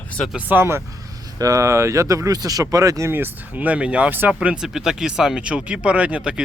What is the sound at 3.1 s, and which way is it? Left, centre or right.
Speech, right.